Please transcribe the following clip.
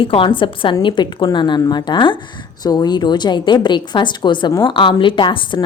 ఈ కాన్సెప్ట్స్ అన్నీ పెట్టుకున్నాను అనమాట. సో ఈరోజు అయితే బ్రేక్ఫాస్ట్ కోసము ఆమ్లెట్ వేస్తున్నాను.